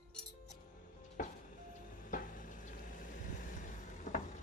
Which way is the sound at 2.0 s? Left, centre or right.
Left.